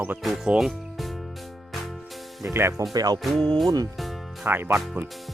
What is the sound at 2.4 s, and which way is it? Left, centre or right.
Speech, right.